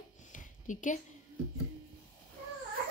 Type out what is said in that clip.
ठीक है।